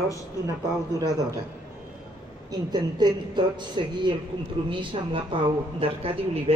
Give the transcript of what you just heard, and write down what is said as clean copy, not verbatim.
D'una pau duradora. Intentem tots seguir el compromís amb la pau d'Arcadi Oliveres.